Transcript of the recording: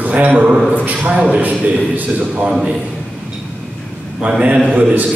Glamour of childish days is upon me. My manhood is